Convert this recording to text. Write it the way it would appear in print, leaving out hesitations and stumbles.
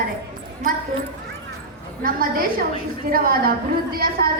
ಮತ್ತು ನಮ್ಮ ದೇಶವು ಸುಸ್ಥಿರವಾದ ಅಭಿವೃದ್ಧಿಯ ಸಾಧನೆ.